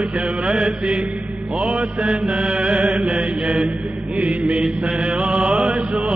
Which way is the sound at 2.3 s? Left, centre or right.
Centre.